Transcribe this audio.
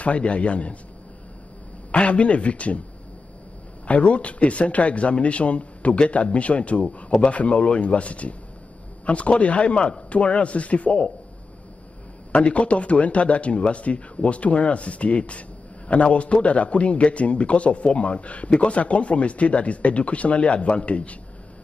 Their yearnings. I have been a victim. I wrote a central examination to get admission into Obafemi Awolowo University and scored a high mark, 264. And the cutoff to enter that university was 268. And I was told that I couldn't get in because of 4 marks, because I come from a state that is educationally advantaged.